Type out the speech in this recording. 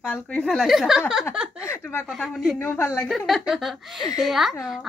ভাল কৰি পেলাইছা। তোমাৰ কথা শুনি এনেও ভাল লাগে। সেয়া।